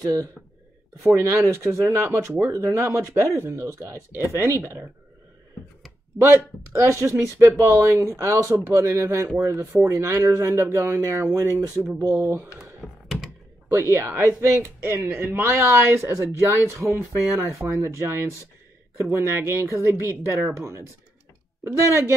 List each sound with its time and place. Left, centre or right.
1.1 s speech: right
4.6 s speech: right
6.1 s speech: right
8.5 s speech: right
8.8 s speech: right
12.2 s speech: right
12.8 s computer keyboard: centre
13.7 s speech: right